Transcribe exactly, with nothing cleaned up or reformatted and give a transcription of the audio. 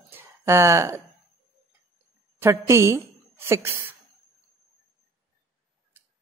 thirty six.